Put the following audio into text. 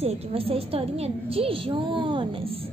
Que vai ser a historinha de Jonas.